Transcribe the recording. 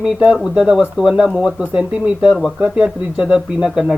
Metre ಉದ್ದದ ವಸ್ತುವನ್ನು 30 centimetre ವಕ್ರತೆಯ ತ್ರಿಜ್ಯದ ಪೀನ ಕನ್ನಡಿ.